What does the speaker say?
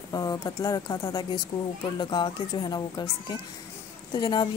पतला रखा था ताकि इसको ऊपर लगा के जो है ना वो कर सकें। तो जनाब।